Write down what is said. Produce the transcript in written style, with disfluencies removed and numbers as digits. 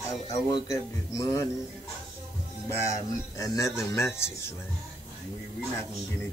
I woke up this morning by another message, right? We not gonna get into.